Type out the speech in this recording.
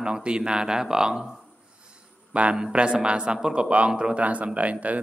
ក្នុងទីណាដែរព្រះអង្គបានព្រះសម្មាសម្ពុទ្ធក៏ព្រះអង្គទ្រង់ត្រាស់សម្ដែងទៅ។